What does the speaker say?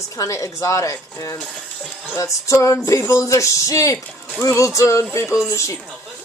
Kind of exotic, and let's turn people into sheep! We will turn people into sheep.